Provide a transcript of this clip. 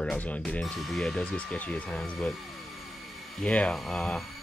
I was going to get into, but yeah, it does get sketchy at times. But yeah,